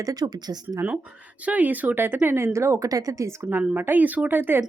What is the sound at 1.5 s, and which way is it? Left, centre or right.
Speech, right.